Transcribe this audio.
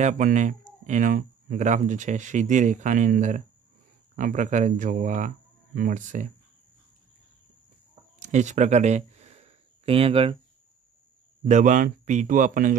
આપણને એનો ગ્રાફ જે છે સીધી રેખાની અંદર આ પ્રકારે જોવા મળશે. એ જ પ્રકારે કંઈ આગળ દબાણ P2 આપણને.